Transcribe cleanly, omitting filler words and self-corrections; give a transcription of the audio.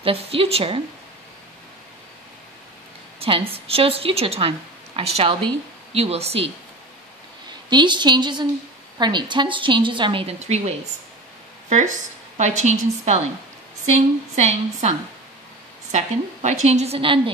The future tense shows future time. I shall be, you will see. These changes in, tense changes are made in three ways. First, by change in spelling. Sing, sang, sung. Second, by changes in ending.